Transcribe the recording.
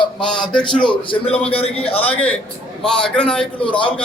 మా అధ్యక్షులు షర్మిలమ్మ గారికి, అలాగే మా అగ్రనాయకులు రాహుల్.